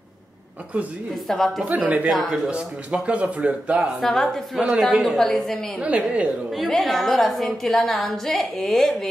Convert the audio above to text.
Ma così? Che stavate Ma poi non è vero che li ho flirtando. scritto. Ma cosa flirtando? Stavate Ma non è flirtando vero. palesemente. Non è vero. Io Bene, allora senti la Nange e